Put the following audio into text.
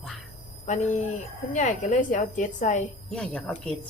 ว่า บัดนี้คุณยายก็เลยสิเอา 7 ใส่ ยายอยากเอา 7